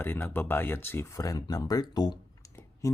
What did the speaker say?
Rin nagbabayad si friend number 2.